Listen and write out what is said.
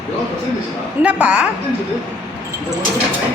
என்னப்பா?